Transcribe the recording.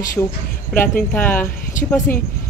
Pra tentar, tipo assim,